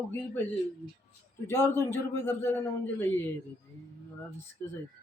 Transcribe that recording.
उगीच पैसे तुझ्यावर 200 रुपये खर्च करणं म्हणजे लई आहे रे ते. जरा रिस्कच आहे.